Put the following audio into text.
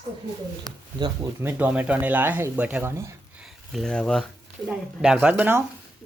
જો કોથમીર ટોમેટોને લાવે છે બટાકાને, એટલે હવે દાળ ભાત બનાવો.